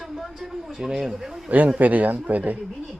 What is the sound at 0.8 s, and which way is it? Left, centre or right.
Speech, centre.